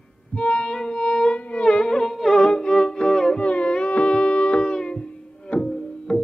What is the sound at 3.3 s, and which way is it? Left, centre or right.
Music, left.